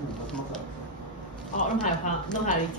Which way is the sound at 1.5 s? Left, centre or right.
Left.